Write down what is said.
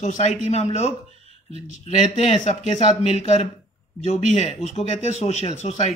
Society में हम लोग रहते हैं सबके साथ मिलकर, जो भी है उसको कहते हैं सोशल सोसाइटी।